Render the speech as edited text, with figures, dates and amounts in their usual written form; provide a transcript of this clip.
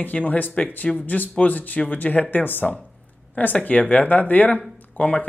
Aqui no respectivo dispositivo de retenção. Então essa aqui é verdadeira, como aqui.